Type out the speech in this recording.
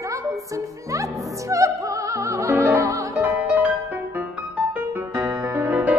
Ganzen Flätzchen.